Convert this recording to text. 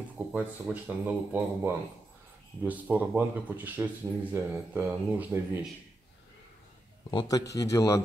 Покупать срочно новый пауэрбанк. Без пауэрбанка путешествие нельзя, это нужная вещь. Вот такие дела.